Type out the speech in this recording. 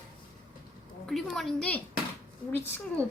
그리고 말인데 우리 친구.